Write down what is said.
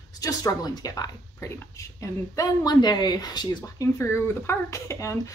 Just struggling to get by, pretty much. And then one day she's walking through the park and